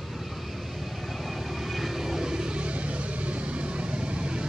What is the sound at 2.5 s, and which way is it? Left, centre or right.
Vehicle, right.